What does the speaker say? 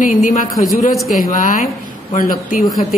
હિન્દીમાં ખજૂર જ કહેવાય, પણ લખતી વખતે.